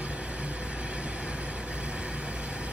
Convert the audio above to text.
(no speech)